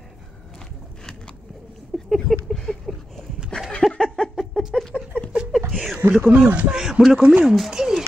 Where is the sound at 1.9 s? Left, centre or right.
Centre.